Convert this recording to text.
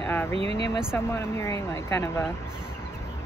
Reunion with someone, I'm hearing, like kind of a